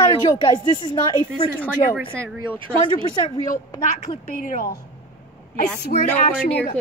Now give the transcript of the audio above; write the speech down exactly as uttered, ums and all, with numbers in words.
Not a joke, guys. This is not a freaking joke. This is one hundred percent real. Trust one hundred percent real. Not clickbait at all. Yeah, I swear to actual.